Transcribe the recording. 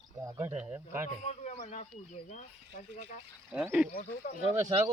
કાઢે એમ કાઢે. હવે.